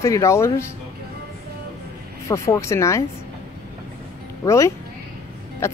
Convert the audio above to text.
$30 for forks and knives? Really? That's